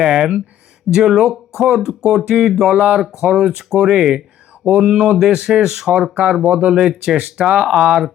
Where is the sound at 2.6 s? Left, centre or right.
Right.